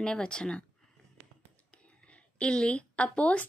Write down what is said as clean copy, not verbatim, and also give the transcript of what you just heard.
ವಚನ. ಇಲ್ಲಿ.